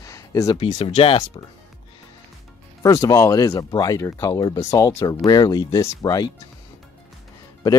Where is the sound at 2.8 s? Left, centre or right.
Centre.